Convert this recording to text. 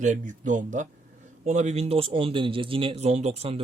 RAM yüklü onda. Ona bir Windows 10 deneyeceğiz. Yine Zone 94.